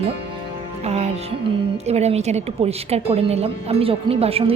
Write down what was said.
আর এবারে আমি এখানে একটু পরিষ্কার করে নিলাম। আমি যখনই বাসন